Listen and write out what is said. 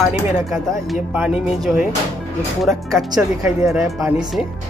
पानी में रखा था, ये पानी में जो है ये पूरा कच्चा दिखाई दे रहा है पानी से।